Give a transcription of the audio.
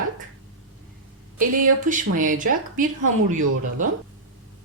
Ele yapışmayacak bir hamur yoğuralım.